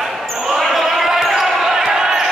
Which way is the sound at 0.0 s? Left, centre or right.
Centre.